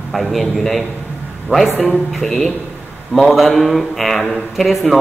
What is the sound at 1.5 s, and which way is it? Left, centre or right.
Speech, right.